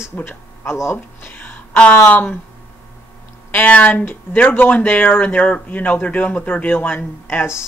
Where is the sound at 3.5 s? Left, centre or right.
Left.